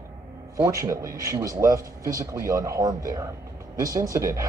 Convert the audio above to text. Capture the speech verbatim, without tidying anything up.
Fortunately, she was left physically unharmed there. This incident